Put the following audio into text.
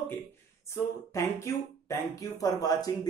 Okay, so thank you for watching.